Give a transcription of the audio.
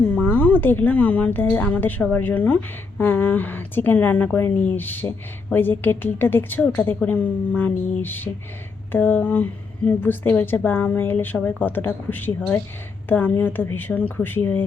মাও দেখলাম আমাদের আমাদের সবার জন্য চিকেন রান্না করে নিয়ে এসছে। ওই যে কেটলিটা দেখছো, ওটাতে করে মা নিয়ে এসছে। তো বুঝতেই পারছো বাবা মা এলে সবাই কতটা খুশি হয়। তো আমিও তো ভীষণ খুশি হয়ে।